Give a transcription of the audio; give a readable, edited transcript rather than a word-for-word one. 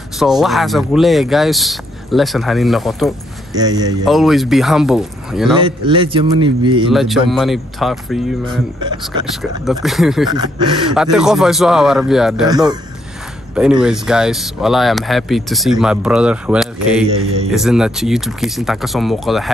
So waxaasaan ku leeyahay, guys, lesson hani noqoto. Always be humble. Let your money be in the Let your bank. Money talk for you, man. Dadka haddii qof ay soo hawaarabiyaa no. But anyways, guys, wallahi I'm happy to see my brother, walaalkay, is in that YouTube-kiisa intaan kasoo muuqado.